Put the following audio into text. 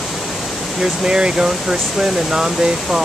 Here's Mary going for a swim in Nambe Falls.